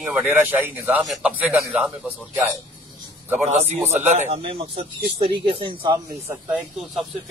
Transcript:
वडेरा शाही निजाम है, कब्जे का निजाम है बस, और क्या है, जबरदस्ती मुसल्लत है। हमें मकसद किस तरीके से इंसाफ मिल सकता है? एक तो सबसे।